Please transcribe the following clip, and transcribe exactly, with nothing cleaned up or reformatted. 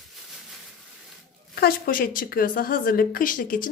Kaç poşet çıkıyorsa hazırlayıp kışlık için.